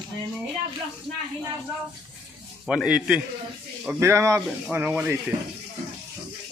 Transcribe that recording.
Hinablos na, hinablos. 180. O, bilang mga, ano, 180.